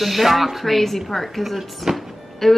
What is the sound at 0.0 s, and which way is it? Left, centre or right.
A woman's voice, centre.